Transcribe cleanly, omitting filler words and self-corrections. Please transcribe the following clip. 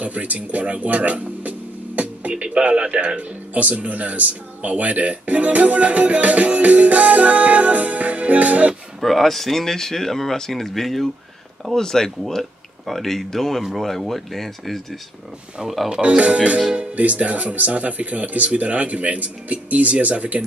Incorporating Gwara Gwara, the Dibala dance, also known as Mawede. Bro, I seen this shit. I remember I seen this video. I was like, what are they doing, bro? Like, what dance is this, bro? I was confused. This dance from South Africa is without argument the easiest African